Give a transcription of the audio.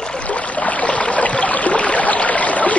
(no speech)